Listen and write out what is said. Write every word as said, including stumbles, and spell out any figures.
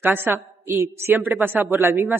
Casa y siempre pasaba por las mismas.